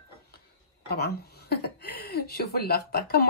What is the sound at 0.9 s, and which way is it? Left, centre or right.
Speech, left.